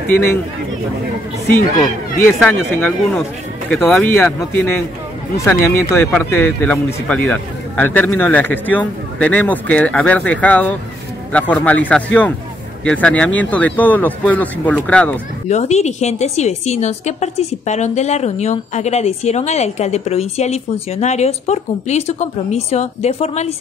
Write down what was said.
Tienen 5, 10 años en algunos que todavía no tienen un saneamiento de parte de la municipalidad. Al término de la gestión tenemos que haber dejado la formalización y el saneamiento de todos los pueblos involucrados. Los dirigentes y vecinos que participaron de la reunión agradecieron al alcalde provincial y funcionarios por cumplir su compromiso de formalizar.